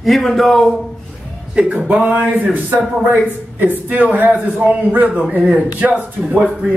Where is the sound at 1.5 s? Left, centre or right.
Centre.